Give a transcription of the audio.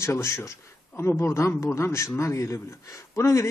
Çalışıyor. Ama buradan buradan ışınlar gelebiliyor. Buna göre